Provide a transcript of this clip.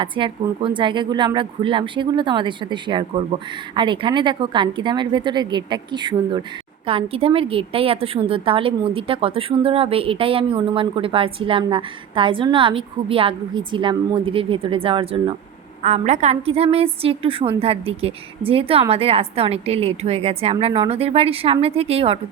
আছে আর কোন কোন জায়গাগুলো আমরা ঘুরলাম সেগুলো তোমাদের সাথে শেয়ার করব। আর এখানে দেখো কানকিধামের ভেতরের গেটটা কি সুন্দর। কানকিধামের গেটটাই এত সুন্দর, তাহলে মন্দিরটা কত সুন্দর হবে এটাই আমি অনুমান করে পারছিলাম না। তাই জন্য আমি খুবই আগ্রহী ছিলাম মন্দিরের ভেতরে যাওয়ার জন্য। আমরা কানকিধামে এসেছি একটু সন্ধ্যার দিকে, যেহেতু আমাদের আসতে অনেকটাই লেট হয়ে গেছে। আমরা ননদের বাড়ির সামনে থেকেই অটো।